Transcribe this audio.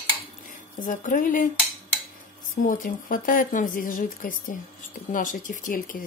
Закрыли. Смотрим, хватает нам здесь жидкости, чтобы наши тефтельки.